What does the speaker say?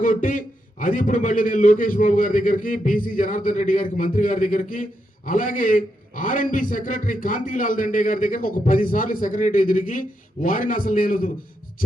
కొట్టి అది ఇప్పుడు మళ్ళీ నేను లోకేష్ బాబు గారి దగ్గరికి, బీసీ జనార్దన్ రెడ్డి గారికి, మంత్రి గారి దగ్గరికి, అలాగే R&B secretary Kantilal Dande గారి దగ్గరికి ఒక 10 సార్లు సెక్రటరీ తిరిగి వారిని అసలు నేను